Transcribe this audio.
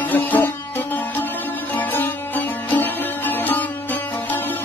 یاشا.